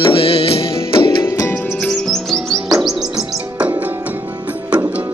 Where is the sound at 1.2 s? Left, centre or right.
Left.